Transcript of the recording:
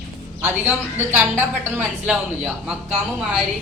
അധികം ഇത് കണ്ടാൽ പെട്ടെന്ന് മനസ്സിലാവുന്നില്ല. മക്കാമ് മാതിരി.